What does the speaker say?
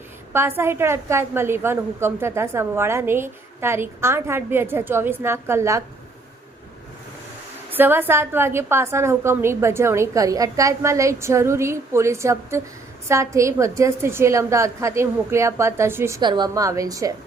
પાસા હેઠળ અટકાયતમાં લેવાનો હુકમ થતા સામાવાળાને તારીખ 8/8/2024ના કલાક 7:15 વાગે પાસાના હુકમની બજવણી કરી અટકાયતમાં લઈ જરૂરી પોલીસ જપ્ત સાથે મધ્યસ્થ જેલ, અમદાવાદ ખાતે મોકલી આપવા તજવીજ કરવામાં આવેલ છે.